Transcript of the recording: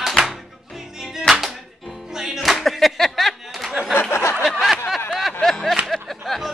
I'm on a completely different plane of existence right now.